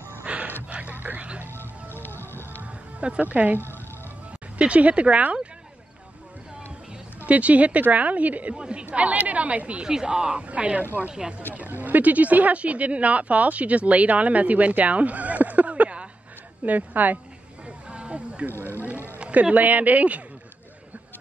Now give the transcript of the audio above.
I could cry. That's okay. Did she hit the ground? Did she hit the ground? I landed on my feet. She's off, kind of. Therefore, she has to be checked. But did you see how she didn't not fall? She just laid on him as he went down. Oh, yeah. There, hi. Good landing. Good landing.